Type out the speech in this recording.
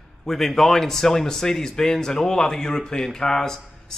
We've been buying and selling Mercedes-Benz and all other European cars.